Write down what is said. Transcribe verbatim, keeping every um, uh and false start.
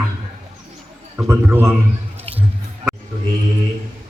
ตำบลพลวง ตัวนี้.